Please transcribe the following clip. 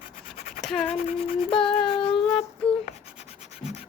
Cambalapu.